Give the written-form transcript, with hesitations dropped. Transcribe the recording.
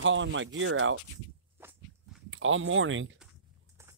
Hauling my gear out all morning.